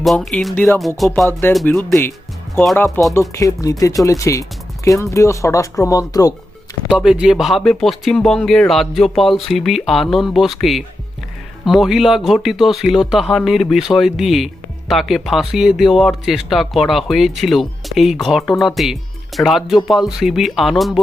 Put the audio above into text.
এবং ইন্দিরা মুখোপাধ্যায়ের বিরুদ্ধে কড়া পদক্ষেপ নিতে চলেছে কেন্দ্রীয় স্বরাষ্ট্রমন্ত্রক। তবে যেভাবে পশ্চিমবঙ্গের রাজ্যপাল সিভি আনন্দ বোসকে মহিলা ঘটিত শ্লীলতাহানির বিষয় দিয়ে তাকে ফাঁসিয়ে দেওয়ার চেষ্টা করা হয়েছিল, এই ঘটনাতে রাজ্যপাল সিভি আনন্দ।